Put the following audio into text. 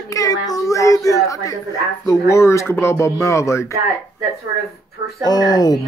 Can't believe this. The words coming out of my mouth, like that sort of persona. Oh.